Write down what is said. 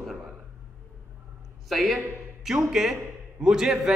करवाना, सही है, क्योंकि मुझे।